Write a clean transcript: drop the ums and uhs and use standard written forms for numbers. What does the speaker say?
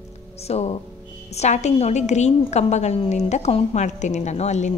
So starting ನೋಡಿ, green ಕಂಬಗಳಿಂದ count ಮಾಡ್ತೀನಿ ನಾನು ಅಲ್ಲಿಂದ.